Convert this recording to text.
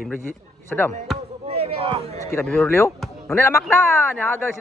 Saddam. Kita Bibir Leo. Nonel Amakna, nihagal si.